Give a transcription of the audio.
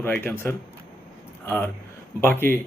Right answer. আর বাকি